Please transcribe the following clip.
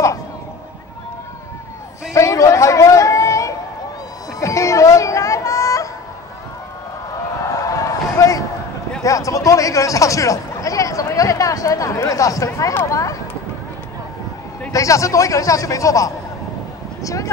吧。飞轮海龟，飞轮起来吗？飞，等下怎么多了一个人下去了？而且怎么有点大声啊？有点大声，还好吗？等一下，是多一个人下去没错吧？请问。